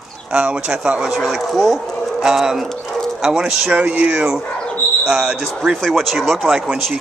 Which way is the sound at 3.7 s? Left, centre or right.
Right.